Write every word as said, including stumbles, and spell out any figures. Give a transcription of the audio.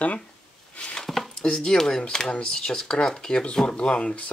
Сделаем с вами сейчас краткий обзор главных